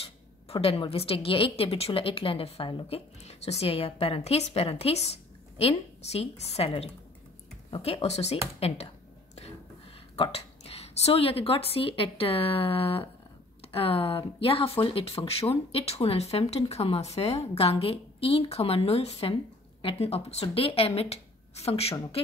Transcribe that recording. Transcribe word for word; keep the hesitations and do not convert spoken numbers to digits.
På den måde. Hvis det giver ikke, det betyder et eller andet fejl, okay? Så siger jeg parentes, parentes, ind, sig salary. Okay, og så sig enter. Godt. Så jeg kan godt se, at uh, uh, jeg har fået et funktion hundrede og femten komma fyrre gange en komma nul fem atten op. Så det er mit funktion, okay?